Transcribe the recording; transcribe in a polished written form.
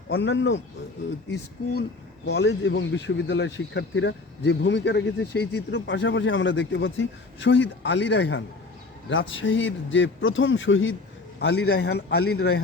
অন্যান্য school, college এবং বিশ্ববিদ্যালয়ের শিক্ষার্থীরা যে ভূমিকা রেখেছে সেই চিত্র। পাশাপাশি আমরা দেখতে পাচ্ছি শহীদ আলী রায়হান, রাজশাহীর যে প্রথম শহীদ আলী রায়হান।